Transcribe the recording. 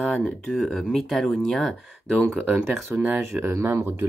De Metalonia, donc un personnage membre de